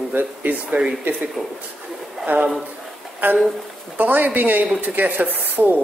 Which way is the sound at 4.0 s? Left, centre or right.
Right.